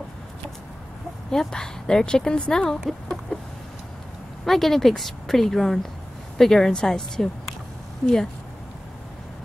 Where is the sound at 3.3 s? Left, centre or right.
Left.